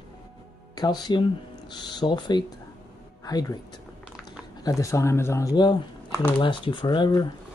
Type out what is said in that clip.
Calcium sulfate hydrate. I got this on Amazon as well. It'll last you forever.